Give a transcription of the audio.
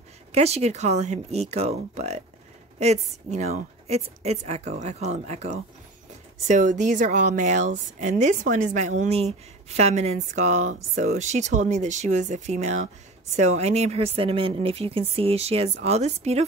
Guess you could call him Eco, but it's, you know, it's Echo. I call him Echo. So these are all males, and this one is my only feminine skull. So she told me that she was a female, so I named her Cinnamon, and if you can see, she has all this beautiful